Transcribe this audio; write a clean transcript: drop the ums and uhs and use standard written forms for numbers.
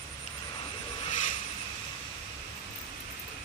(no speech)